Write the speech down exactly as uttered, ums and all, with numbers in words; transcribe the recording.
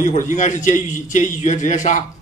一会儿应该是接一接一绝直接杀。